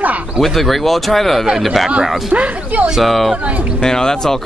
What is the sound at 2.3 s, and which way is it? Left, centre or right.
Speech, right.